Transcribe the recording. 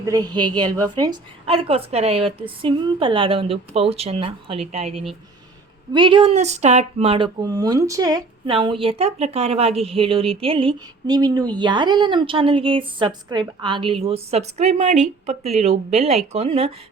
ಇದ್ದರೆ ಹೇಗೆ ಅಲ್ವಾ ಫ್ರೆಂಡ್ಸ್? ಅದಕ್ಕೋಸ್ಕರ ಇವತ್ತು ಸಿಂಪಲ್ ಆದ ಒಂದು ಪೌಚನ್ನು ಹೊಲಿತಾ ಇದ್ದೀನಿ. ವಿಡಿಯೋನ ಸ್ಟಾರ್ಟ್ ಮಾಡೋಕ್ಕೂ ಮುಂಚೆ ನಾವು ಯಥಾ ಪ್ರಕಾರವಾಗಿ ಹೇಳೋ ರೀತಿಯಲ್ಲಿ ನೀವಿನ್ನು ಯಾರೆಲ್ಲ ನಮ್ಮ ಚಾನಲ್ಗೆ ಸಬ್ಸ್ಕ್ರೈಬ್ ಆಗಲಿಲ್ವೋ ಸಬ್ಸ್ಕ್ರೈಬ್ ಮಾಡಿ, ಪಕ್ಕದಲ್ಲಿರೋ ಬೆಲ್ ಐಕಾನ್ನ.